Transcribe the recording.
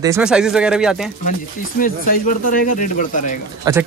तो इसमें साइजेस वगैरह भी आते हैं? हाँ जी, इसमें साइज बढ़ता रहेगा, रेट बढ़ता रहेगा। अच्छा।